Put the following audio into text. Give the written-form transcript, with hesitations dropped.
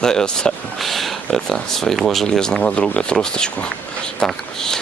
Дай оставим это своего железного друга тросточку. Так.